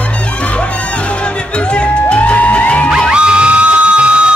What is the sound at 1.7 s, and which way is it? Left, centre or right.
Music, left.